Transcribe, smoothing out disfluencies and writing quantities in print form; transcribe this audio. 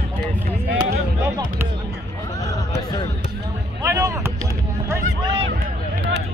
Line over. Great swing.